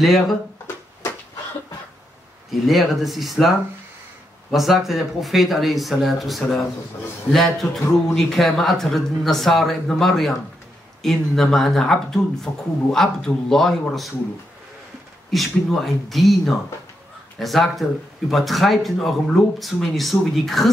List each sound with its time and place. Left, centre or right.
0.0 s a man's voice: centre
2.5 s a man's voice: centre
4.5 s a man's voice: centre
12.5 s a man's voice: left
12.9 s a man's voice: centre
15.3 s a man's voice: centre